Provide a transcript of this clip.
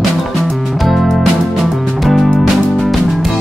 (no speech)